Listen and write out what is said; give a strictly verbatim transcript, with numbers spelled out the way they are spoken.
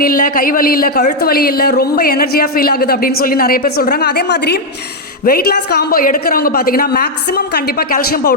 இல்லை, கை வலி இல்லை, கழுத்து வலி இல்லை, ரொம்ப எனர்ஜியாக ஃபீல் ஆகுது அப்படின்னு சொல்லி நிறைய பேர் சொல்கிறாங்க. அதே மாதிரி weight loss combo எடுக்கிறவங்க பார்த்தீங்கன்னா மேக்ஸிமம் கண்டிப்பாக கால்சியம் பவுடர்.